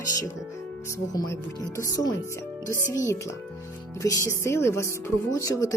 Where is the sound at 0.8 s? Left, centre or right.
Centre.